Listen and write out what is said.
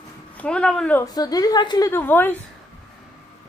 Comment down below. So this is actually the voice.